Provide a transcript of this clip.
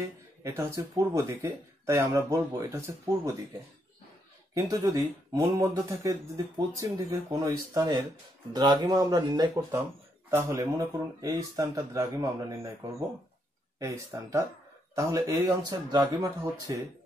এটা হচ্ছে পূর্ব দিকে, তাই আমরা বলবো এটা হচ্ছে পূর্ব দিকে। কিন্তু যদি মূল মধ্য থেকে যদি পশ্চিম দিকে কোনো স্থানের দ্রাঘিমা আমরা নির্ণয় করতাম, তাহলে মনে করুন এই স্থানটা দ্রাঘিমা আমরা নির্ণয় করব, এই স্থানটা, তাহলে এই অংশের দ্রাঘিমাটা হচ্ছে